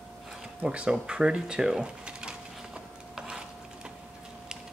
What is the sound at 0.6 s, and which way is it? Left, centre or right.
Speech, centre.